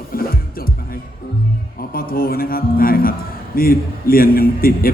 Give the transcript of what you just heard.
จบไป อ๋อปโทนะครับ ได้ครับ นี่เรียนยังติด F.